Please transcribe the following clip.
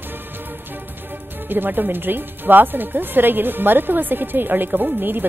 இது மட்டுமின்றி வாசனுக்கு சிறையில் மருத்துவ சிகிச்சை அளிக்கவும் நீதிபதி.